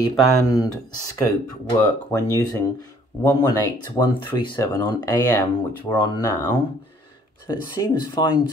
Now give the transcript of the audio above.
Bandscope work when using 118 to 137 on AM, which we're on now. So it seems fine.